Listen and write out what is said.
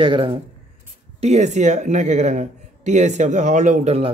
கேட்குறாங்க. டிஎஸ்சி என்ன கேட்குறாங்க? TSC of the hollow wooden log.